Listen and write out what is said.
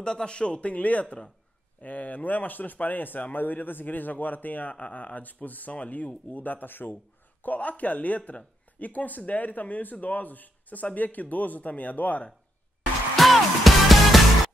O Data Show tem letra? Não é mais transparência? A maioria das igrejas agora tem à disposição ali o Data Show. Coloque a letra e considere também os idosos. Você sabia que idoso também adora?